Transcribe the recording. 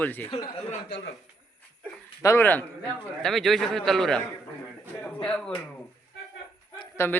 છે તલુરામ. તમે જોઈ શકો છો તલુરામ. તમે.